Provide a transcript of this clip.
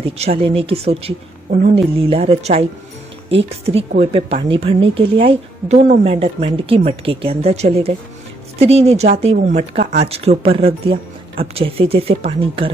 परीक्षा लेने की सोची। उन्होंने लीला रचाई। एक स्त्री कुएं पे पानी भरने के लिए आई, दोनों मेंढक मेंढकी मटके के अंदर चले गए। स्त्री ने जाते ही वो मटका आंच के ऊपर रख दिया। अब जैसे जैसे पानी गर्म